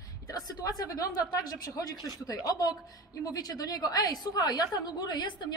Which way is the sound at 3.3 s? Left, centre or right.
Left.